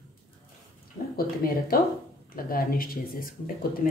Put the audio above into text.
కొత్తిమీరతో ఇట్లా గార్నిష్ చేసేసుకుంటే కొత్తిమీర.